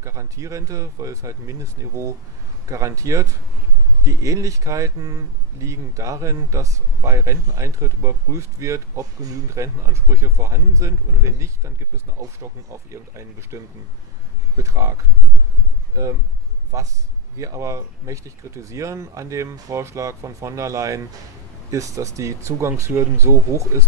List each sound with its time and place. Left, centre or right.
0.0 s speech: right
12.9 s speech: right
14.6 s speech: right